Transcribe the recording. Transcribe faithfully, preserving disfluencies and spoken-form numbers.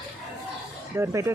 เดินไปด้วย